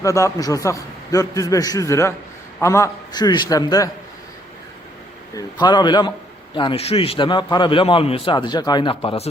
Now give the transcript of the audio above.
Dağıtmış olsak 400-500 lira ama şu işlemde para bile, yani şu işleme para bile almıyor, sadece kaynak parası.